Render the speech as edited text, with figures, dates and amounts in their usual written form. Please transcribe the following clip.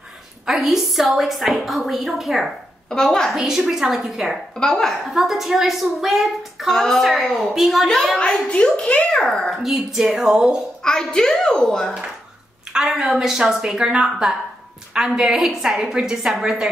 Are you so excited? Oh wait, you don't care. About what? But you should pretend like you care. About what? About the Taylor Swift concert being on. No, I do care. You do. I do. I don't know if Michelle's fake or not, but I'm very excited for December 13th.